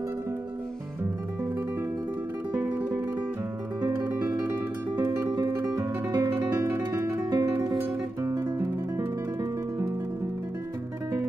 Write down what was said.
(no speech)